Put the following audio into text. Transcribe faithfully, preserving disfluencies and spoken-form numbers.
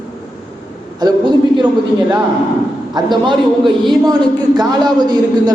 அதை புதுப்பிக்கிறோம் பார்த்தீங்களா? அந்த மாதிரி உங்க ஈமானுக்கு காலாவதி இருக்குங்க.